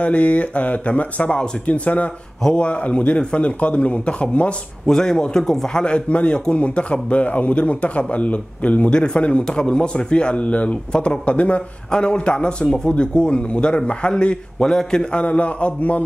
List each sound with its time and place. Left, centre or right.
0.0 s a man's voice: left